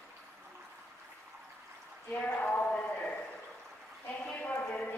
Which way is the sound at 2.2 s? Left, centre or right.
Left.